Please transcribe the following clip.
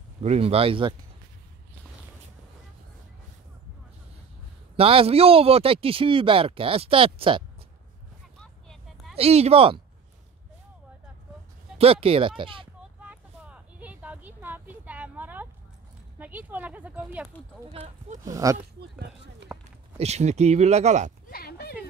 Grünweizek. Na ez jó volt egy kis hűberke, ez tetszett. Így van. Tökéletes. Meg itt vannak ezek a hülye futók. Hát, és kívül legalább? Nem, belül.